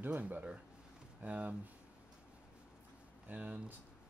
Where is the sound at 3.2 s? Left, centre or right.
Right.